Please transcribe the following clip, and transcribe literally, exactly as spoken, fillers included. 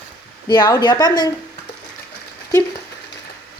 เดี๋ยวเดี๋ยวแป๊บนึง ที่